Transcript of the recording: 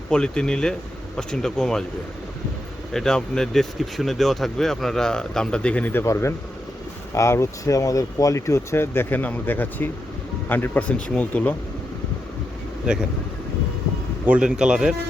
পলিতে নিলে কস্টিংটা কম আসবে। এটা আপনার ডেসক্রিপশনে দেওয়া থাকবে, আপনারা দামটা দেখে নিতে পারবেন। আর হচ্ছে আমাদের কোয়ালিটি হচ্ছে, দেখেন আমরা দেখাচ্ছি 100% শিমুল তুলো, দেখেন গোল্ডেন কালারের।